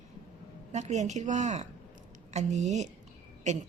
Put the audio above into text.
นักเรียนคิดว่า อันนี้เป็น